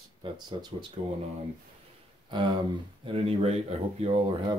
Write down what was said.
That's what's going on. At any rate, I hope you all are having